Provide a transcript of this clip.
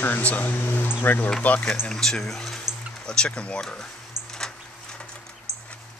Turns a regular bucket into a chicken waterer.